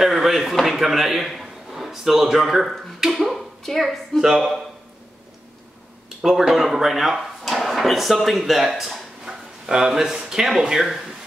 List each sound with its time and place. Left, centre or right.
0.0 s a man's voice: centre
3.2 s speech: centre
4.2 s a man's voice: centre
6.0 s a man's voice: centre